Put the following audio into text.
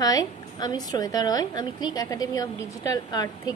High, আমি শ্রয়িতা রয়। আমি Click Academy of Digital Art থেকে।